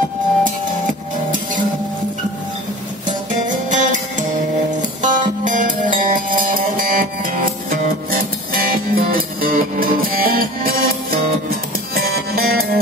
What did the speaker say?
(no speech)